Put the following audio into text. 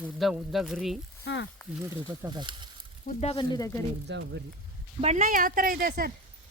ಉದ್ದ ಉದ್ದ ಗರಿ. ನೋಡ್ರಿ, ಗೊತ್ತಾಗತ್ತೆ. ಉದ್ದ ಬಂದಿದೆ ಗರಿ. ಉದ್ದ ಗರಿ. ಬಣ್ಣ ಯಾವ ಥರ ಇದೆ ಸರ್?